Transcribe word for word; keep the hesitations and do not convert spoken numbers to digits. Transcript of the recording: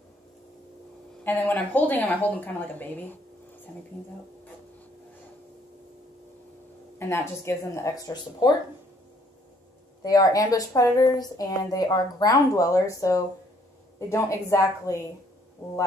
And then when I'm holding them, I hold them kind of like a baby. Hemipenes out. And that just gives them the extra support. They are ambush predators and they are ground dwellers, so they don't exactly like.